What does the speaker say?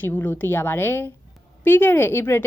ဘူးလို့သိရပါတယ်။ပြီးခဲ့တဲ့ဧပြီ